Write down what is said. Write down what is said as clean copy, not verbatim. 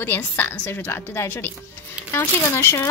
点散，所以说就把它堆在这里。然后这个呢是。